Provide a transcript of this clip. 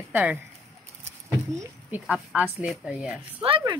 Later. Pick up us later, yes. Why?